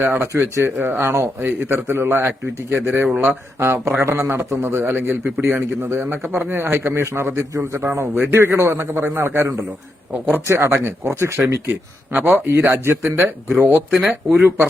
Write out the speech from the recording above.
അടച്ചു വെച്ച് ആണോ ഇത്തരത്തിലുള്ള ആക്ടിവിറ്റിക്കെതിരെയുള്ള പ്രകടനം നടത്തുന്നത് അല്ലെങ്കിൽ പിപ്പിടി കാണിക്കുന്നത് എന്നൊക്കെ പറഞ്ഞ് ഹൈക്കമ്മീഷണറെ തിരിച്ചു വിളിച്ചിട്ടാണോ വെടിവെക്കണോ എന്നൊക്കെ പറയുന്ന ആൾക്കാരുണ്ടല്ലോ. കുറച്ച് അടങ്ങ്, കുറച്ച് ക്ഷമിക്ക്. അപ്പോ ഈ രാജ്യത്തിന്റെ ഗ്രോത്തിനെ ഒരു